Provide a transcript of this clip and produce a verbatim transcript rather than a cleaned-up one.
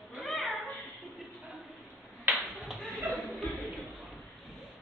There.